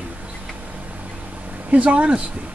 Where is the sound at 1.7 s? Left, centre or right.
Right.